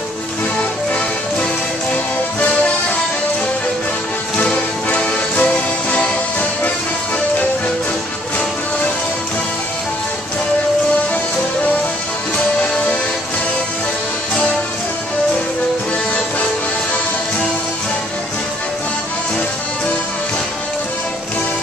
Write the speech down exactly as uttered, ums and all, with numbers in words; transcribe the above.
(no speech)